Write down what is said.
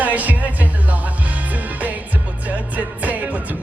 ยเชื่อใจตลอด Today จะบอกเธอจะเทเพราะเธอ